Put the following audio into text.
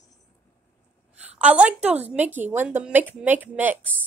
I like those Mickey when the Mick Mick mix.